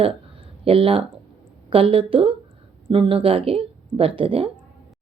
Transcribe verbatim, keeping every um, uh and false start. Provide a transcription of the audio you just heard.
ಎಲ್ಲ ಕಲಿತು ನುಣ್ಣಗಾಗಿ ಬರ್ತದೆ.